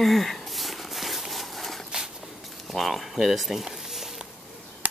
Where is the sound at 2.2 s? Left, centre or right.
Centre.